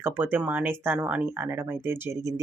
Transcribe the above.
లేకపోతే మానేస్తాను అని అనడం అయితే జరిగింది.